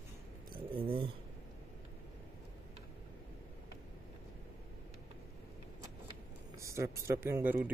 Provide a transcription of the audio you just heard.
Dan ini strap-strap yang baru.